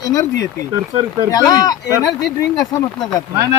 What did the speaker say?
Energy येते. तरतरी. त्याला energy drink असं म्हटलं जातं. नाही.